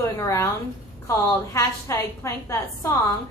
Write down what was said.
Going around called hashtag Plank That Song.